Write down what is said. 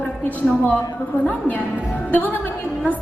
Практичного виконання довели мені.